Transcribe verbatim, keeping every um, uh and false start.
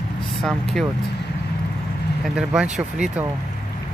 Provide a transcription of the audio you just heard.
Some cute. And a bunch of little.